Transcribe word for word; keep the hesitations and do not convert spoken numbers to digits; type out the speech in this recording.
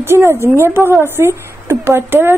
Την μια υπογραφή του πατέρα.